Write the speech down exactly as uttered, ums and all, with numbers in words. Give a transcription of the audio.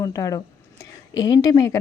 ఉంటాడు. ఏంటి మేఘన?